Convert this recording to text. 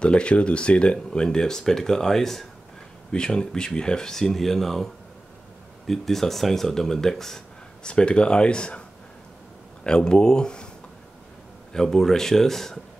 The lecturer to say that when they have spectacle eyes, which we have seen here now, these are signs of Demodex. Spectacle eyes, elbow rashes.